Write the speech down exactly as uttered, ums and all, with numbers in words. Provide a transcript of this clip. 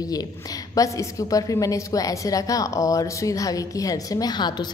ये बस इसके ऊपर फिर मैंने इसको ऐसे रखा और सुई धागे की हेल्प से मैं हाथों से।